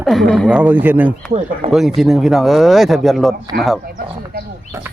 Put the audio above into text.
เอาเบิ่งอีกทีหนึ่ง เบิ่งอีกทีหนึ่งพี่น้องเอ้ยทะเบียนรถนะครับ ไปบ่ซื้อแต่ลูก